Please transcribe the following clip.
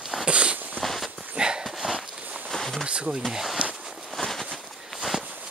これはすごいね。